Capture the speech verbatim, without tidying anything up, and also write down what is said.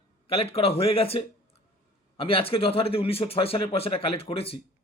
Collect করা হয়ে গেছে। আমি আজকে যথারীতি উনিশশো ছয় সালের পয়সাটা কালেক্ট করেছি।